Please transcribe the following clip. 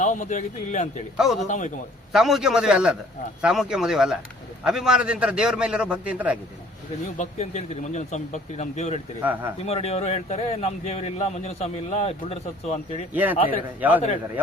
ನಾವು ಮದುವೆ ಆಗಿದ್ದು ಇಲ್ಲೇ ಅಂತೇಳಿ. ಹೌದು. ಸಾಮೂಹಿಕ ಮದುವೆ. ಸಾಮೂಹಿಕ ಮದುವೆ ಅಲ್ಲ ಅದು, ಸಾಮೂಹಿಕ ಮದುವೆ ಅಲ್ಲ. ಅಭಿಮಾನದಿಂದ ದೇವರ ಮೇಲಿರೋ ಭಕ್ತಿಯಿಂದ ಆಗಿದ್ದೀನಿ. ಈಗ ನೀವು ಭಕ್ತಿ ಅಂತ ಹೇಳ್ತೀರಿ, ಮಂಜುನಾಥ ಸ್ವಾಮಿ ಭಕ್ತಿ ನಮ್ಮ ದೇವರು ಹೇಳ್ತೀರಿ. ಹಾ, ಹಾ. ತಿಮ್ಮರಡಿ ಅವರು ಹೇಳ್ತಾರೆ ನಮ್ಮ ದೇವರಿಲ್ಲ, ಮಂಜುನಾಥ ಸ್ವಾಮಿ ಇಲ್ಲ, ಬುಲ್ಡರ್ ಸತ್ಸವ ಅಂತೇಳಿ. ಏನಂತ ಹೇಳಿದ್ದಾರೆ? ಯಾವಾಗ ಹೇಳಿದ್ದಾರೆ?